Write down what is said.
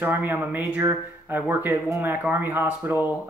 Army. I'm a major. I work at Womack Army Hospital.